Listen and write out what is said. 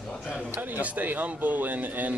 How do you stay humble and